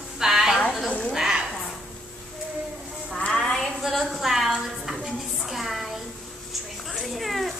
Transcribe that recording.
Five little clouds. Five little clouds up in the sky, drifting.